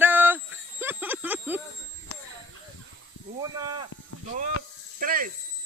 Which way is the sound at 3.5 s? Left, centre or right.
Centre.